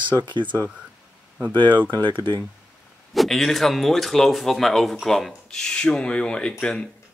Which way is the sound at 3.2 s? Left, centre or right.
Centre.